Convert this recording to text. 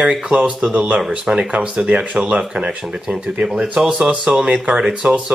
Very close to the Lovers when it comes to the actual love connection between two people. It's also a soulmate card. It's also